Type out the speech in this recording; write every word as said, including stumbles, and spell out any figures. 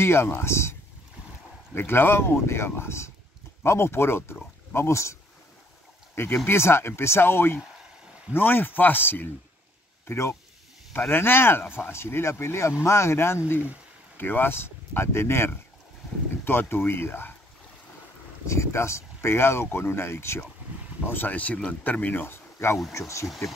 Día más. Le clavamos un día más. Vamos por otro. Vamos. El que empieza, empieza hoy. No es fácil, pero para nada fácil. Es la pelea más grande que vas a tener en toda tu vida. Si estás pegado con una adicción. Vamos a decirlo en términos gauchos. Si te